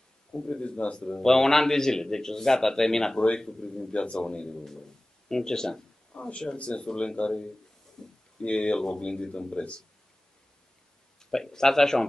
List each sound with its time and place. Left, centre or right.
0.5 s speech: left
0.9 s a man's voice: centre
6.1 s speech: left
8.0 s a sound: centre
8.4 s speech: left
11.1 s speech: centre